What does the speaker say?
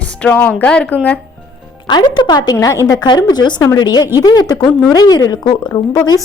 ஸ்ட்ராங்காக இருக்குங்க. அடுத்து பார்த்தீங்கன்னா இந்த கரும்பு ஜூஸ் நம்மளுடைய இதயத்துக்கும் நுரையீரலுக்கும் ரொம்பவே